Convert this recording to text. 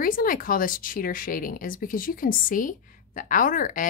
The reason I call this cheater shading is because you can see the outer